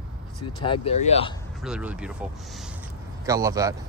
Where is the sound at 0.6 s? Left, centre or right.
Centre.